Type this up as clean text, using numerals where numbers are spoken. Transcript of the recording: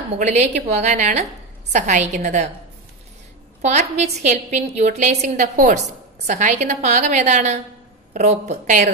മുകളിലേക്ക് പോകാനാണ് സഹായിക്കുന്നത്. Part which help in utilising the force. സഹായിക്കുന്ന ഭാഗം ഏതാണ്? റോപ്പ്, കയറ്.